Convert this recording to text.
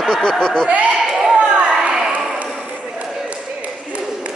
Good boy.